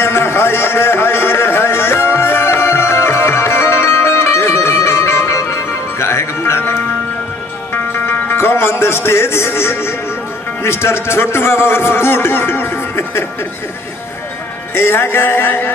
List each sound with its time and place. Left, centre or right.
0.0 s a sound: left
7.7 s music: left
10.6 s a man's voice: left
14.7 s speech: left